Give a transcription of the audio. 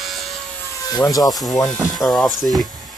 Runs off of one, or off the